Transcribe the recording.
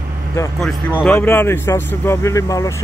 Da. Koristilo ovaj. Dobro, ali sad su dobili malo.